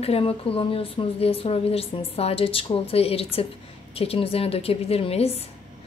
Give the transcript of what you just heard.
Krema kullanıyorsunuz diye sorabilirsiniz. Sadece çikolatayı eritip kekin üzerine dökebilir miyiz?